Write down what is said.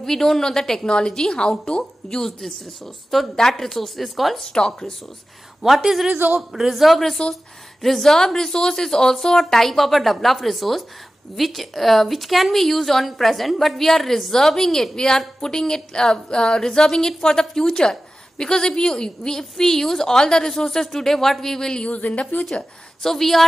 We don't know the technology how to use this resource. So that resource is called stock resource. What is reserve resource? Reserve resource is also a type of a developed resource which can be used on present, but we are reserving it. We are putting it, reserving it for the future. Because if we use all the resources today, what we will use in the future? So we are